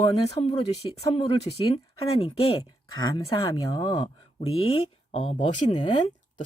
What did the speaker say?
구원을 선물을 주신 하나님께 감사하며 우리 멋있는 또